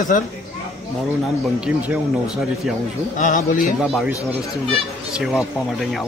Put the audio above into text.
Sir? મારું નામ બંકિમ છે, હું નવસારીથી આવું છું. હા હા, બોલીએ. છેલ્લા 22 વર્ષથી હું સેવા આપવા માટે અહીંયા.